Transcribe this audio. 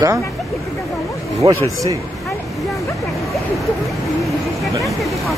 Hein? La fille qui était devant moi, Ouais, je le sais. Il y a un gars qui a arrêté, qui tournait, puis j'étais presque dépassé.